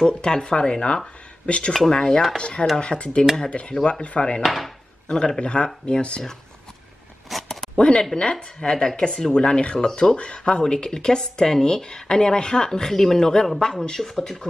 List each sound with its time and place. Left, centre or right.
0.0 s speech: left
1.9 s speech: left
4.4 s speech: centre
5.1 s speech: left
7.3 s a sound: centre
7.7 s a sound: left
8.2 s speech: left
8.5 s speech: left
10.9 s speech: left
14.1 s speech: centre